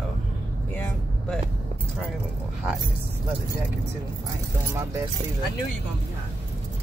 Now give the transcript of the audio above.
Yeah, but probably a little hot in this leather jacket too. I ain't doing my best either. I knew you were gonna be hot.